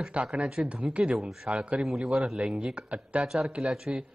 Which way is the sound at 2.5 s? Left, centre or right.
Right.